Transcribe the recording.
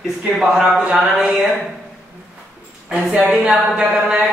इसके बाहर आपको जाना नहीं है। एनसीईआरटी में आपको क्या करना है?